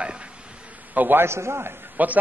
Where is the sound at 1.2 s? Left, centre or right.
Right.